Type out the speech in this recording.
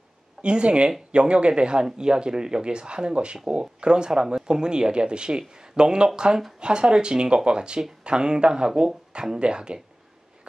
인생의 영역에 대한 이야기를 여기에서 하는 것이고, 그런 사람은 본문이 이야기하듯이 넉넉한 화살을 지닌 것과 같이 당당하고 담대하게.